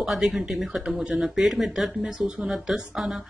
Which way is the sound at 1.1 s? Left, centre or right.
Centre.